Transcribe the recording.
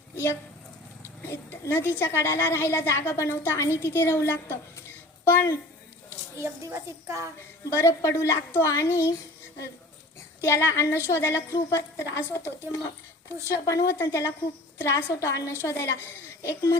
एक नदीच्या कडाला राहायला जागा बनवतं आणि तिथे राहू लागतं. पण एक दिवस इतका बर्फ पडू लागतो आणि त्याला अन्न शोधायला खूपच त्रास होतो. ते मग खुश पण होतं आणि त्याला खूप त्रास होतो अन्न शोधायला. एक.